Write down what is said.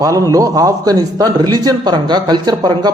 పాలనలో ఆఫ్ఘనిస్తాన్ రిలీజియన్ పరంగా, కల్చర్ పరంగా